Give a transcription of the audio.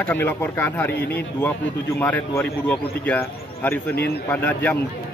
Kami laporkan hari ini 27 Maret 2023, hari Senin pada jam